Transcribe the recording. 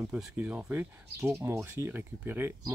Un peu ce qu'ils ont fait pour moi aussi récupérer.